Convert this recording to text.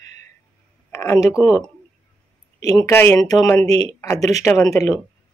అందుకు ఇంకా ఎంతోమంది అదృష్టవంతులు.